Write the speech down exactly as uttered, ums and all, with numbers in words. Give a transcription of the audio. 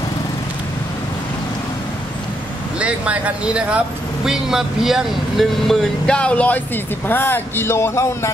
เลขไมล์คันนี้นะครับ วิ่งมาเพียง หนึ่งพันเก้าร้อยสี่สิบห้า กิโลเท่านั้น